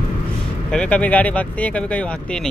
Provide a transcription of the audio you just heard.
कभी कभी गाड़ी भागती है, कभी कभी भागती ही नहीं।